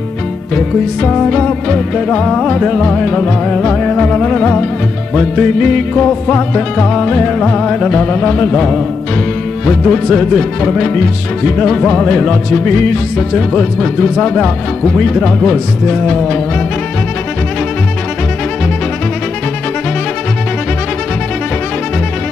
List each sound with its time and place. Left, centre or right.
0.6 s music: centre
7.3 s music: centre
9.7 s music: centre